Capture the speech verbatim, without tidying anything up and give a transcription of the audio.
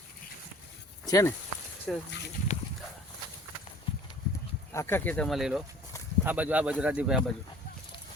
છે ને? આખા ખેતરમાં લઈ લો. આ બાજુ, આ બાજુ, રાજદીપભાઈ, આ બાજુ.